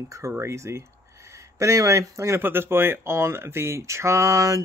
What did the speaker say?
Crazy. But anyway, I'm going to put this boy on the charge.